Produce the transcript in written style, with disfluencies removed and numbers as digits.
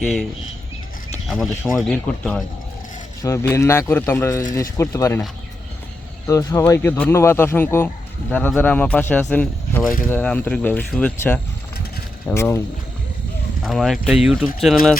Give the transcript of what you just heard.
আমাদের সময় বের করতে হয়, সময় বের না করে তো আমরা জিনিস করতে পারি না। তো সবাইকে ধন্যবাদ অসংখ্য, যারা যারা আমার পাশে আছেন সবাইকে জানাই আন্তরিকভাবে শুভেচ্ছা। এবং আমার একটা ইউটিউব চ্যানেল।